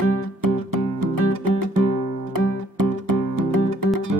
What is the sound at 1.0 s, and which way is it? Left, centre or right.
Music, right.